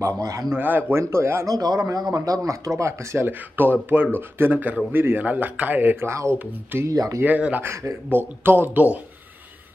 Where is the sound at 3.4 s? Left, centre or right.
Right.